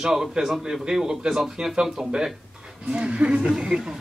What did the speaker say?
Gens représentent les vrais ou représentent rien, ferme ton bec.